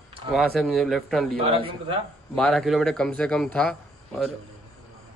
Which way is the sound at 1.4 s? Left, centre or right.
Centre.